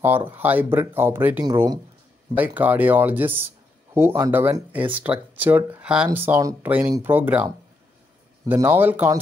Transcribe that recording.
or hybrid operating room by cardiologists who underwent a structured hands-on training program. The novel concept